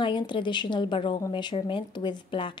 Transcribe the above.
Yung traditional barong measurement with placket.